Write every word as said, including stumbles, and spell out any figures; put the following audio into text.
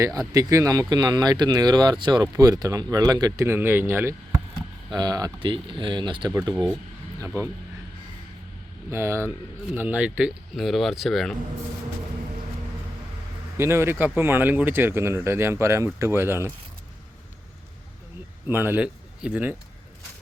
അത്തിക്ക് നമുക്ക് നന്നായിട്ട് നീർവാർച്ച ഉറപ്പ് വരുത്തണം. വെള്ളം കെട്ടി നിന്ന് കഴിഞ്ഞാൽ അത്തി നഷ്ടപ്പെട്ടു പോകും. അപ്പം നന്നായിട്ട് നീർവാർച്ച വേണം. പിന്നെ ഒരു കപ്പ് മണലും കൂടി ചേർക്കുന്നുണ്ട് കേട്ടോ. ഇത് ഞാൻ പറയാൻ വിട്ടുപോയതാണ്. മണൽ ഇതിന്.